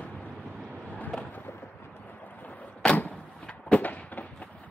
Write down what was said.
(no speech)